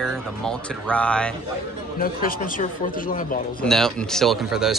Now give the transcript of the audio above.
The malted rye. No Christmas or 4th of July bottles, though. No, I'm still looking for those.